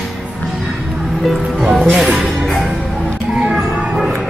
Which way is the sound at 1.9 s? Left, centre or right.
Centre.